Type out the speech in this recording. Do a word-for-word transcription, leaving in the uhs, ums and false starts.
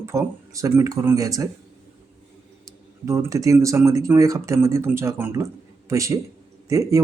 Form submit करून घ्यायचा आहे. दोन ते तीन दिवसामध्ये किंवा एक हप्त्यामध्ये तुमच्या अकाउंटला पैसे ते येऊ.